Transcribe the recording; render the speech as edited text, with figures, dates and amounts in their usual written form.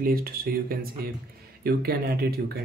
List, so you can save, you can edit, you can.